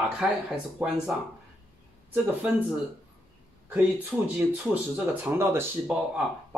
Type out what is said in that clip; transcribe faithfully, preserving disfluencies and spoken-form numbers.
开还是关上，这个分子可以促进、促使这个肠道的细胞啊，把。